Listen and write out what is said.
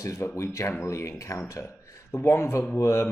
That we generally encounter. The one that we're